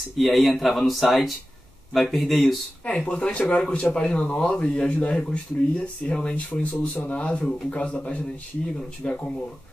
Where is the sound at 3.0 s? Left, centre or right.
Left.